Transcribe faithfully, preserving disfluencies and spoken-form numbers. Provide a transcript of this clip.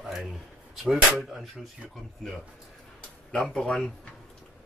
Ein zwölf Volt Anschluss, hier kommt eine Lampe ran.